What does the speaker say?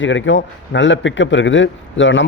கிடைக்கும். நல்ல பிக்கப் இருக்குது. இதோட நம்பர்.